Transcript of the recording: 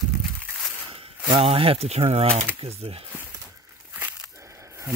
Well, I have to turn around because I'm